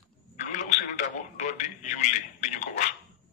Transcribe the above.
Loolu la Ousainou Darboe door di yulli di ñu ko wax.